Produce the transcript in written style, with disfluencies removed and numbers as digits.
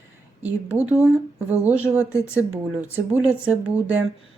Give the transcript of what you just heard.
І буду виложувати цибулю. Цибуля це буде.